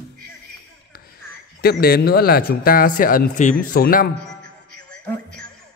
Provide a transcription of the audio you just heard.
Tiếp đến nữa là chúng ta sẽ ấn phím số 5.